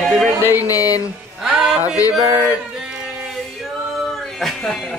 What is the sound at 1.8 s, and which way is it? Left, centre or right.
Speech, left.